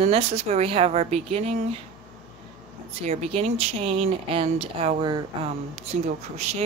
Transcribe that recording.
And this is where we have our beginning, let's see, our beginning chain and our single crochet.